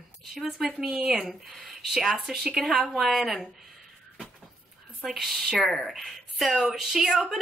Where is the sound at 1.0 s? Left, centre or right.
Centre.